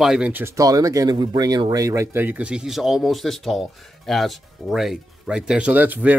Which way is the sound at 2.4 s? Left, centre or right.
Right.